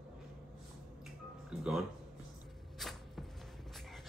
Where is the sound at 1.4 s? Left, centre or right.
Centre.